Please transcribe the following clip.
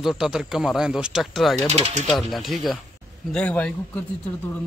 जोटा तड़का मारा है दोस्त, ट्रैक्टर आ गया, बरोटी तार लिया, ठीक है। देख भाई, कुकर चिचड़ तोड़न।